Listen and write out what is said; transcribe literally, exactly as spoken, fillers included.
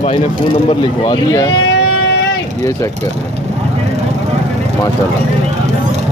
भाई ने phone number लिखवा दिया है, ये चेक कर लें माशाल्लाह।